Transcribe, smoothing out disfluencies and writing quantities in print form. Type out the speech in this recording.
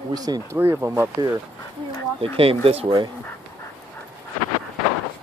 We've seen three of them up here. They came this way.